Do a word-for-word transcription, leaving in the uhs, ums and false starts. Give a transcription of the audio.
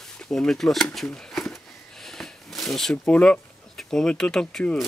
Tu peux en mettre là si tu veux. Dans ce pot là, tu peux en mettre autant que tu veux.